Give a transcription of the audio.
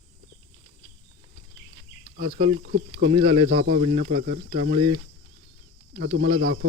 आजकाल खूप कमी झालं आहे झापा विणण्या प्रकार, त्यामुळे हा तुम्हाला दाखवा.